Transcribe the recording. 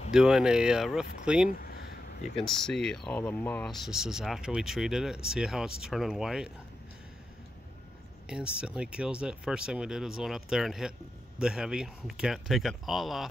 Doing a roof clean. You can see all the moss. This is after we treated it. See how it's turning white? Instantly kills it. First thing we did is went up there and hit the heavy. We can't take it all off.